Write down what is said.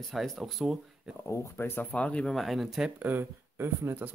Es heißt auch so, auch bei Safari, wenn man einen Tab öffnet, dass